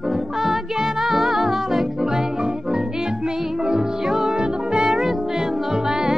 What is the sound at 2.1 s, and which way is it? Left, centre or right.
Music, centre.